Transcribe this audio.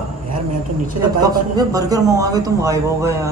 यार मैं तो नीचे था भाई। बर्गर मंगवा के तुम गायब हो गए यार।